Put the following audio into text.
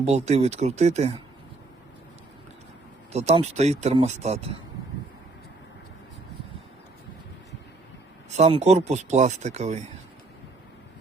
Болти відкрутити, то там стоїть термостат. Сам корпус пластиковий.